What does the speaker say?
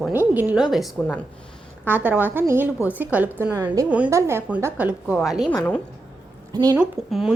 గిన్నెలో వేసుకున్నాను. ఆ తర్వాత నీళ్ళు పోసి కలుపుతున్నానండి. ఉండలు లేకుండా కలుపుకోవాలి మనం. నేను.